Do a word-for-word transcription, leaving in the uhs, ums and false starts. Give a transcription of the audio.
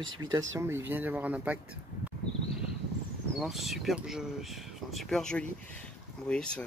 Précipitation, mais il vient d'avoir un impact. Vraiment super, enfin, super joli. Vous voyez, ça.